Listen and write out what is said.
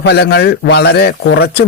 ഫലങ്ങൾ വളരെ കുറച്ച്.